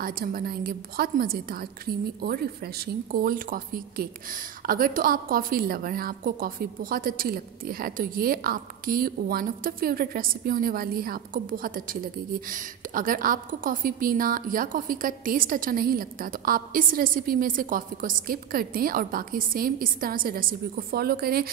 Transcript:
आज हम बनाएंगे बहुत मज़ेदार क्रीमी और refreshing cold coffee cake. अगर तो आप कॉफ़ी लवर हैं, आपको कॉफ़ी बहुत अच्छी लगती है, तो ये आपकी one of the favourite recipe होने वाली है, आपको बहुत अच्छी लगेगी। तो अगर आपको कॉफ़ी पीना या कॉफ़ी का टेस्ट अच्छा नहीं लगता तो आप इस रेसिपी में से कॉफ़ी को स्किप करते हैं और बाकी सेम इस तरह से रेसिपी को फॉलो करें।